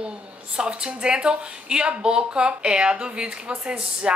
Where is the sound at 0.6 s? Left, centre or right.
Right.